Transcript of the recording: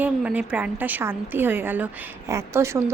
মানে প্রাণটা শান্তি হয়ে গেল, এত সুন্দর।